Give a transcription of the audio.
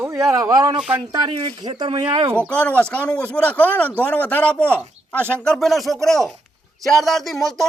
હું યાર હવારોનો કંટાળી ખેતરમાં અહીંયા આવ્યો. છોકરાનું વસકાવાનું ઓછું રાખો ને ધોણ વધારે આપો. આ શંકરભાઈનો છોકરો 4 દાડથી મળતો.